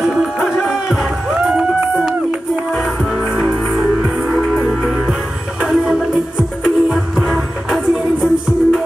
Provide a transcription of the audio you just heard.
가자! 오늘 한번 미쳐 뛰어봐. 어제는 잠시.